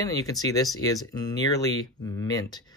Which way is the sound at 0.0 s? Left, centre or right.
Centre.